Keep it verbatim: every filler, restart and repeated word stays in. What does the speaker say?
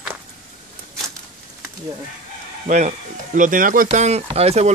Yeah. Bueno, los tinacos están a ese volumen.